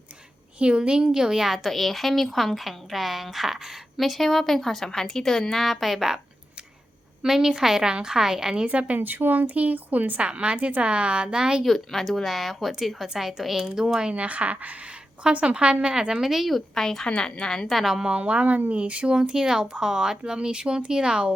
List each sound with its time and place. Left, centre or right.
0.6 s speech: right
1.2 s a woman's voice: centre
7.2 s a woman's voice: centre
8.6 s speech: right
9.0 s a woman's voice: right
10.2 s speech: right
11.6 s a woman's voice: centre
14.1 s speech: right; by 16.3 s centre
16.3 s a woman's voice: centre
16.7 s speech: centre
17.1 s speech: left
18.2 s speech: right